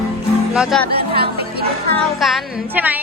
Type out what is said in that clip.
เราจะเดินทางไปกินข้าวกันใช่ไหม